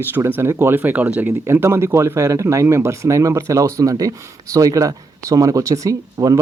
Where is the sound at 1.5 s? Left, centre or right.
Right.